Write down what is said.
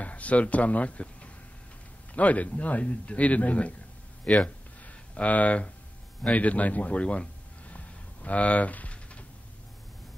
So did Tom Northcutt. No, he didn't. No, he did. He didn't do that. Rainmaker. Yeah. And he did 1941.